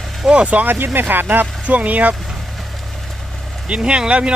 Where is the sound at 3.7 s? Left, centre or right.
Centre.